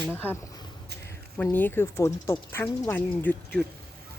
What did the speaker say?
นะครับ วันนี้คือฝนตกทั้งวันหยุดหยุด